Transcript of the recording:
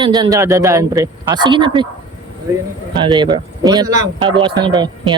Diyan ka dadaan, pre. Ah, sige na, pre. Ah, sige, bro. Ingat. Bukas na lang. Ah, bukas na lang, bro. Ingat.